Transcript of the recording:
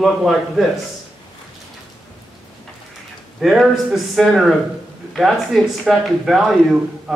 Look like this. There's the center of, that's the expected value.